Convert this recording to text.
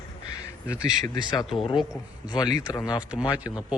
2010 року, 2 літра на автоматі на.